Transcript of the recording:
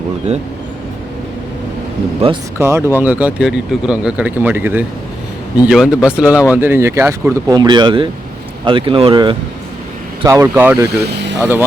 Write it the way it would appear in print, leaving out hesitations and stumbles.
உங்களுக்கு இந்த bus card வாங்கக்கா தேடிட்டு இருக்கிறோங்க, கிடைக்க மாட்டேங்குது. இங்கே வந்து பஸ்ஸிலலாம் வந்து நீங்கள் கேஷ் கொடுத்து போக முடியாது. அதுக்குன்னு ஒரு ட்ராவல் கார்டு இருக்குது. அதை.